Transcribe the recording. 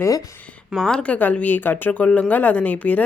மார்க்க கல்வியை கற்றுக்கொள்ளுங்கள். அதனை பிறர்.